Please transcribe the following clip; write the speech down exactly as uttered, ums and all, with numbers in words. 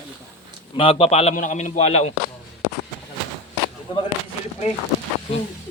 Magpapaalam muna kami ng buwala oh. Ito maganda si silip, pre.